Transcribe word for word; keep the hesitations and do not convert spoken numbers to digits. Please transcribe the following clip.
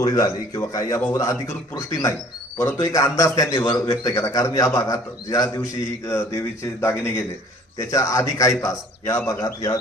चोरी झाली किंवा काय याबाबत अधिकृत पुष्टी नाही, परंतु एक अंदाज त्यांनी वर- व्यक्त केला. कारण या भागात ज्या दिवशी ही अ, देवीचे दागिने गेले त्याच्या आधी काही तास या भागात या.